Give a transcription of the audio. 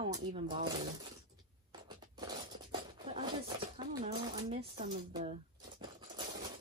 Won't even bother. But I don't know, I miss some of the